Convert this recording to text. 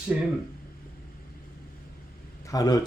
핵심 단어.